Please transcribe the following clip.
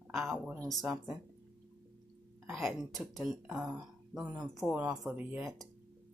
Hour and something. I hadn't took the aluminum foil off of it yet.